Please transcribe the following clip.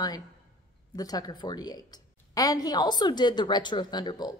The Tucker 48. And he also did the Retro Thunderbolt.